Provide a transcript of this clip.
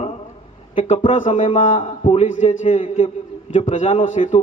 એ કપરા સમયમાં પોલીસ જે છે કે જો પ્રજાનો સેતુ.